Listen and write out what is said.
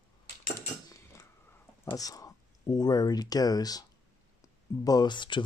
That's where it goes, both to